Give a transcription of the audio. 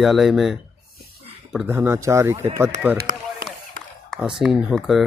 विद्यालय में प्रधानाचार्य के पद पर आसीन होकर।